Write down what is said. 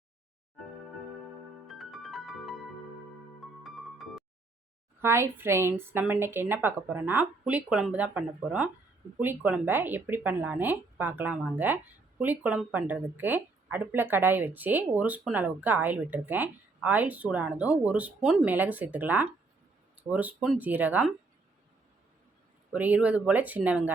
Hi friends, நம்ம இன்றைக்கி என்ன பார்க்க போகிறோன்னா புளிக்குழம்பு தான் பண்ண போகிறோம். புளிக்குழம்பை எப்படி பண்ணலான்னு பார்க்கலாம் வாங்க. புளிக்குழம்பு பண்ணுறதுக்கு அடுப்பில் கடாய் வச்சு ஒரு ஸ்பூன் அளவுக்கு ஆயில் விட்டுருக்கேன். ஆயில் சூடானதும் ஒரு ஸ்பூன் மிளகு சேர்த்துக்கலாம். ஒரு ஸ்பூன் ஜீரகம், ஒரு 20 போல் சின்ன வெங்காயம்.